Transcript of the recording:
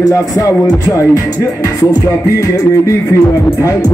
Relax, I will try. Yeah. So strap in, get ready for your time.